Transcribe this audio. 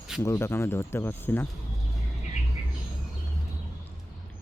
গরুটাকে আমি ধরতে পারছি না।